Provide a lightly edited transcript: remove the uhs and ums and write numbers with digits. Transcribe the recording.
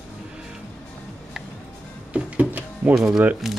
Можно